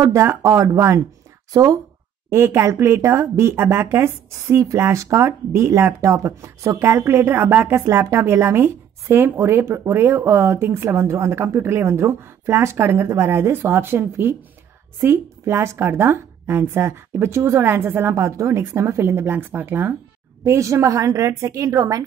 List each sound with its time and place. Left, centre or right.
0.0 s a woman's voice: right
2.2 s a woman's voice: right